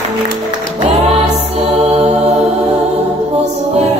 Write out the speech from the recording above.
Where I stood was where.